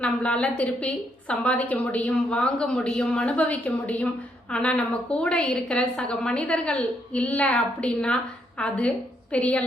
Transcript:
நம்மளால திருப்பி சம்பாதிக்க முடியும், வாங்க முடியும், அனுபவிக்க முடியும். ஆனால் நம்ம கூட இருக்கிற சக மனிதர்கள் இல்லை அப்படின்னா அது பெரிய.